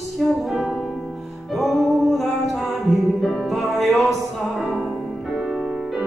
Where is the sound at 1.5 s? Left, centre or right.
Centre.